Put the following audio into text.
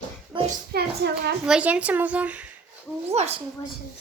Bo już sprawdzałam. W łazience może? Właśnie, właśnie.